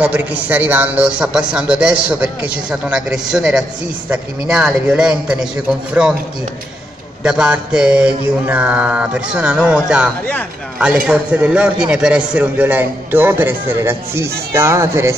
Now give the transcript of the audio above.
Per chi sta arrivando, sta passando adesso perché c'è stata un'aggressione razzista, criminale, violenta nei suoi confronti da parte di una persona nota alle forze dell'ordine per essere un violento, per essere razzista, per